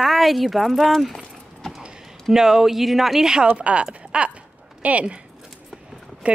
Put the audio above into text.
Side, you bum bum. No, you do not need help. Up, up, in. Good.